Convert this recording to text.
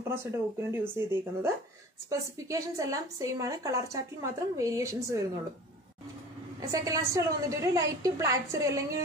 Work വേണ്ടി use ചെയ്തേക്കുന്നത്. Specifications എല്ലാം സെയിം ആണ്, കളർ ചാർട്ടിൽ മാത്രം വേരിയേഷൻസ് വരുന്നുള്ളൂ. Second last colour വന്നിട്ട് ഒരു light black cherry അല്ലെങ്കിൽ